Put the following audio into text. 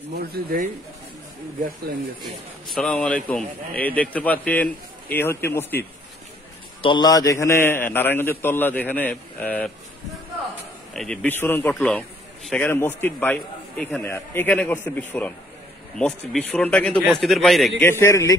মসজিদেই gas line গেছে। আসসালামু আলাইকুম। এই দেখতে পাচ্ছেন, এই হচ্ছে মসজিদ তল্লা, যেখানে নারায়ণগঞ্জের তল্লা, যেখানে এই যে বিস্ফোরণ ঘটলো, সেখানে মসজিদ এখানে, আর এখানে করছে বিস্ফোরণ। মসজিদ বিস্ফোরণটা কিন্তু মসজিদের বাইরে, গ্যাসের লিক।